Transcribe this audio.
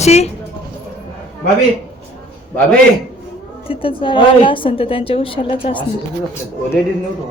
शी. भाभी, भाभी. तिथं जर आला असेल तर त्यांच्या उशालाच असणार. लेडीज.